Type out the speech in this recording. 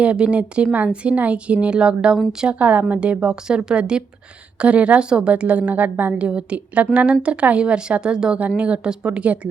अभिनेत्री मानसी नाईक हिने लॉकडाऊनच्या काळामध्ये बॉक्सर प्रदीप खरेरासोबत लग्नगाठ बांधली होती. लग्नानंतर काही वर्षातच दोघांनी घटस्फोट घेतला.